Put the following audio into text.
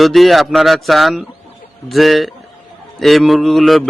যদি আপনারা চান যে এই মুরগিগুলো।